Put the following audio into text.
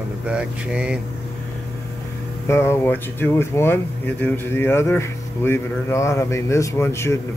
On the back chain. What you do with one, you do to the other. Believe it or not, I mean, this one shouldn't have